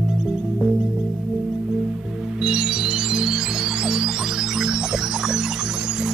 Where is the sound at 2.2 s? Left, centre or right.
Centre.